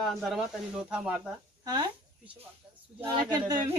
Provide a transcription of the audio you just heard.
अंदरवा तनी लोथा मारता। हां। पीछे सुजा। के।